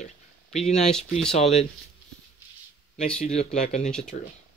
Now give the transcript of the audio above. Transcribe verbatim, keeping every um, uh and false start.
Pretty nice, pretty solid. Makes you look like a Ninja Turtle.